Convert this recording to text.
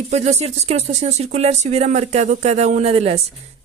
Pues lo cierto es que lo estoy haciendo circular. Si hubiera marcado cada una de las